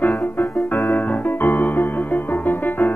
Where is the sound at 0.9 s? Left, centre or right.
Left.